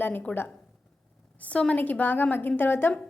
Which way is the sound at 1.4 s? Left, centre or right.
Centre.